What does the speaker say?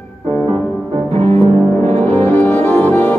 (no speech)